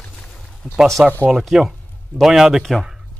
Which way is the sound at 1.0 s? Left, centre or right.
Right.